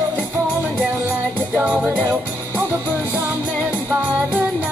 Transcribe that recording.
They're falling down like a domino. All the bazaar men by the night.